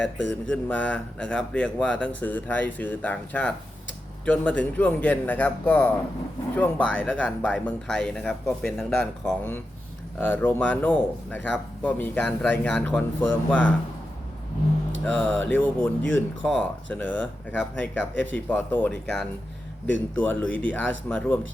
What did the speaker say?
ตื่นขึ้นมานะครับ เรียกว่าทั้งสื่อไทยสื่อต่างชาติ จนมาถึงช่วงเย็นนะครับ ก็ช่วงบ่ายแล้วกันบ่ายเมืองไทยนะครับ ก็เป็นทางด้านของ โรมาโน่นะครับ ก็มีการรายงาน confirm ว่า ลิเวอร์พูลยื่นข้อเสนอนะครับให้กับ FC ปอร์โตในการดึงตัวหลุยส์ดิอาซมาร่วม